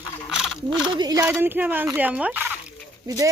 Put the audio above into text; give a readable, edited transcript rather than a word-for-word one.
Burada bir İlayda'nınkine benzeyen var. Bir de